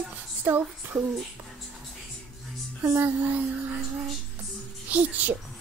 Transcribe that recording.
Stove poop. I hate you.